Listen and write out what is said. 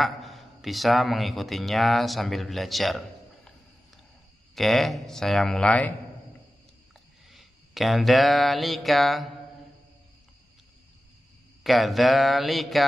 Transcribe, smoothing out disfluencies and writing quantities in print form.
Bisa mengikutinya sambil belajar. Oke, saya mulai. Kadzalika, kadzalika.